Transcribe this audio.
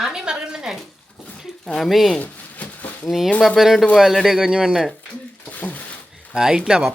ആമി മറുകണ്ണം ചാടി. ആമി, നീയും പപ്പനോട്ട് പോയല്ലടി കുഞ്ഞു പെണ്ണെ. ആയിട്ടില്ല.